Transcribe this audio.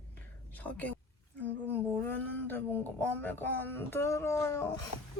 4개. 여러분 모르는데 뭔가 마음에 안 들어요.